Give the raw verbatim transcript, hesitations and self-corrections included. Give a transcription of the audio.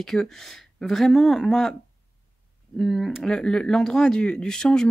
Et que vraiment, moi, l'endroit du, du changement,